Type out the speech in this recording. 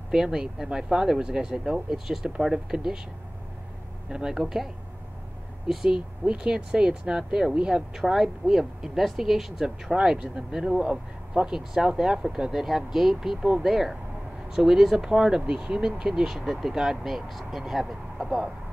Family, and my father was the guy who said, no, it's just a part of condition. And I'm like, okay. You see, we can't say it's not there. We have investigations of tribes in the middle of fucking South Africa that have gay people there. So it is a part of the human condition that the God makes in heaven above.